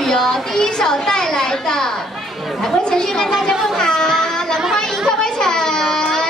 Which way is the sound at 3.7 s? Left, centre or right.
Centre.